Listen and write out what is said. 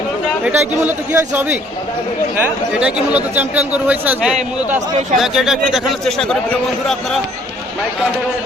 এটাই কি মূলত কি হয়েছে অভিক? হ্যাঁ। এটাই কি মূলত চ্যাম্পিয়ন গরু হয়েছে আজকে? হ্যাঁ, মূলত আজকে। যাক, এটা একটু দেখানোর চেষ্টা করি প্রিয় বন্ধুরা আপনারা।